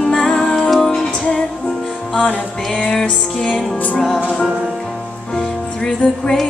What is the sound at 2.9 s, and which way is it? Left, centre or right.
Music, centre.